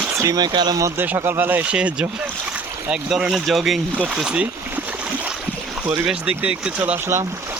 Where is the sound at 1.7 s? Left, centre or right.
Right.